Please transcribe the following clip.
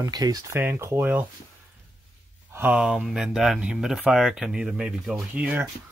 Uncased fan coil. And then humidifier can either maybe go here.